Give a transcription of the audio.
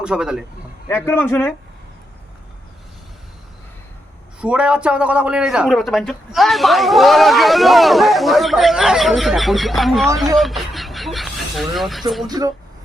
মাংস হবে তাহলে? 1 কিলো মাংস নে। শুয়োরের বাচ্চা, আমাদের কথা বলি না এটা। পুরো বাচ্চা বাঞ্চত। শুয়োরের বাচ্চা বলছিল।